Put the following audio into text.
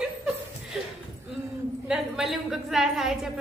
మళ్ళీ ఇంకొకసారి హాయ్ చెప్పండి.